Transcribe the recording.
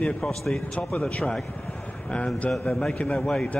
Across the top of the track, and they're making their way down.